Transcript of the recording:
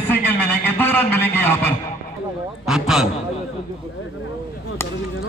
Single मिलेंगे, 2 run मिलेंगे यहाँ पर। ऊपर।